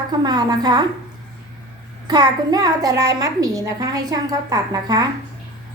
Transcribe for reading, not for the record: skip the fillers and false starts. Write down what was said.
เข้ามานะคะ ค่ะคุณแม่เอาแต่ลายมัดหมี่นะคะ ให้ช่างเขาตัดนะคะ